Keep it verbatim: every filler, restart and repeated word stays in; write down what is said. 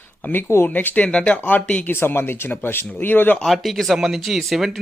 మీకు నెక్స్ట్ ఏంటంటే ఆర్టీకి సంబంధించిన ప్రశ్నలు. ఈరోజు ఆర్టీకి సంబంధించి సెవెంటీ.